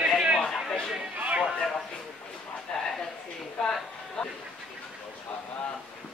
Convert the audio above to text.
They shouldn't wipe that off him like that. That's it. But.